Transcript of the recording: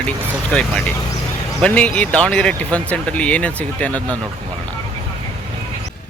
Subscribe ಮಾಡಿ. ಬನ್ನಿ, ಈ ದಾವಣಗೆರೆ ಟಿಫನ್ ಸೆಂಟ್ರಲ್ಲಿ ಏನೇನು ಸಿಗುತ್ತೆ ಅನ್ನೋದನ್ನ ನೋಡ್ಕೊಂಬರೋಣ.